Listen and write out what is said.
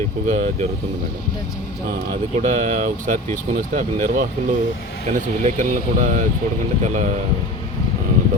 ఎక్కువగా జరుగుతుంది మేడం. అది కూడా ఒకసారి తీసుకుని వస్తే అక్కడ నిర్వాహకులు కనీసం విలేకరులను కూడా చూడకుండా చాలా.